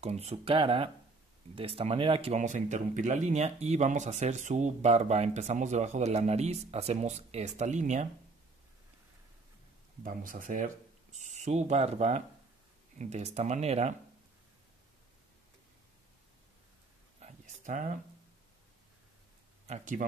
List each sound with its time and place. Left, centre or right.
0.0 s speech: right
10.0 s speech: right
17.2 s a sound: right
19.7 s speech: right